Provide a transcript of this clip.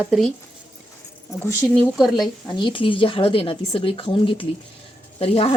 रात्री घुशींनी उकरलंय आणि इथली जी हळद आहे ना ती सगळी खाऊन घेतली. तर ह्या.